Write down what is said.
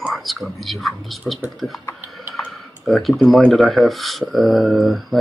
It's going to be easier from this perspective. Keep in mind that I have